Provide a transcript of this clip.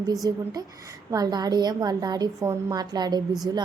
బిజీగా ఉంటే వాళ్ళ డాడీ ఫోన్ మాట్లాడే బిజీలో.